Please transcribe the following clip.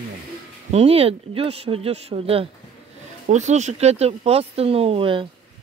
Нет, дешево, дешево, да. Вот слушай, какая-то паста новая.